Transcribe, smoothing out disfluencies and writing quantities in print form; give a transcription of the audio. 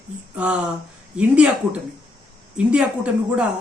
India కూటమి కూడా.